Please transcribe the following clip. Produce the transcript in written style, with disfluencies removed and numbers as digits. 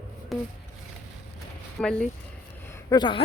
మళ్ళీ.